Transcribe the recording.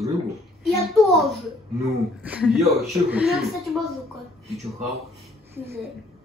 Рыбу. Я тоже. Ну, я вообще У меня, хочу. кстати, базука. Ты чё, Халк? Да.